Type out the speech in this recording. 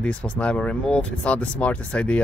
This was never removed. It's not the smartest idea.